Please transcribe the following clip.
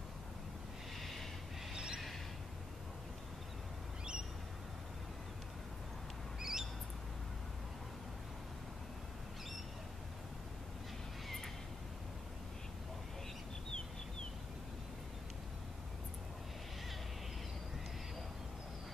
(no speech)